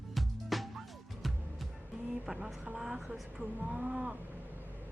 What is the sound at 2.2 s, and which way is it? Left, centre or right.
Speech, centre.